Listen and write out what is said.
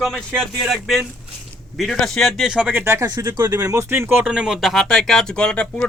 Comment share দিয়ে রাখবেন, ভিডিওটা শেয়ার দিয়ে সবাইকে দেখার সুযোগ করে দেবেন। মসলিন কটনের মধ্যে হাতায় কাজ, গলাটা পুরো।